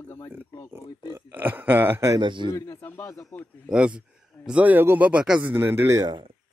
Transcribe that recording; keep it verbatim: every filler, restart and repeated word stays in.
Maji kwa kwa wepesi. Haina shida. Linasambaza kote. Sasa mtazamaji wa Gomba, hapa kazi zinaendelea.